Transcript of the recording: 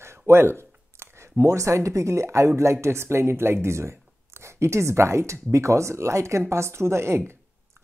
Well, more scientifically, I would like to explain it like this way. It is bright because light can pass through the egg.